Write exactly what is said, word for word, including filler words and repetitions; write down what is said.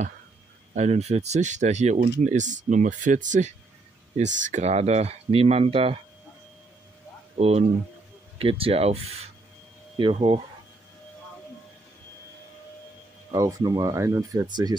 einundvierzig, der hier unten ist Nummer vierzig, ist gerade niemand da und geht hier auf hier hoch auf Nummer einundvierzig.